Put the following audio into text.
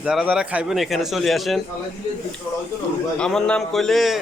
যারা যারা খাইবেন এখানে চলে আসেন। আমার নাম কইলে।